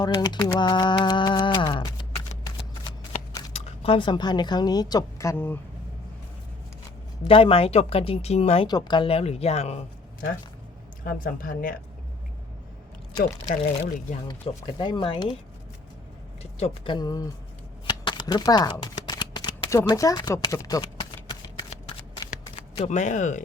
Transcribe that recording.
เรื่องที่ว่า ความสัมพันธ์ในครั้งนี้จบกัน ได้ไหมจบกันจริงๆไหมจบกันแล้วหรือยังนะ ความสัมพันธ์เนี่ย จบกันแล้วหรือยังจบกันได้ไหม จะจบกัน หรือเปล่า จบไหมจ๊ะจบจบจบ จบไหมเอ่ย?